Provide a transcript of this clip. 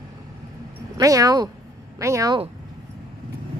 ไม่เอา ไม่เอา